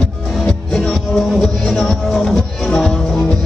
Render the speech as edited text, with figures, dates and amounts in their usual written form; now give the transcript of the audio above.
In our own way, in our own way, in our own way.